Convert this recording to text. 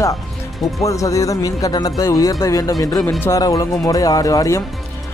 30% மின் கட்டணத்தை உயர்த்த வேண்டும் என்று மின்சார ஒழுங்குமுறை வாரியம்.